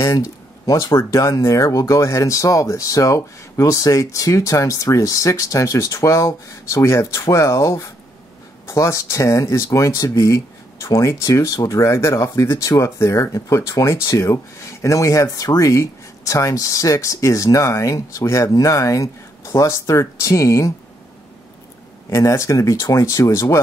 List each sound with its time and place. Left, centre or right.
0.7 s speech: left
22.1 s speech: left